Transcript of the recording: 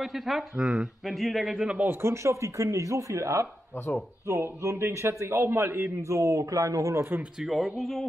Hat. Ventildeckel sind aber aus Kunststoff, die können nicht so viel ab. Ach so. So ein Ding schätze ich auch mal eben so kleine 150 Euro so.